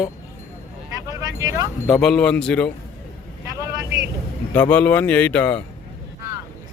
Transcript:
110. 110. 118. 118.